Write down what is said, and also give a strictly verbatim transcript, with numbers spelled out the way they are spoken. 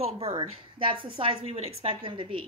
Old bird. That's the size we would expect them to be.